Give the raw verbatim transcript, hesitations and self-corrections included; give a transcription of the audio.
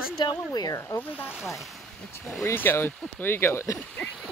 Delaware, over that way. Where you going? Where you going?